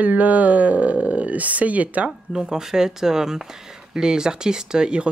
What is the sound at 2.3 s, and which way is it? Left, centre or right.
Speech, centre.